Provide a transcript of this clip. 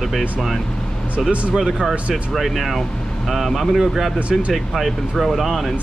Baseline. So this is where the car sits right now. I'm gonna go grab this intake pipe and throw it on and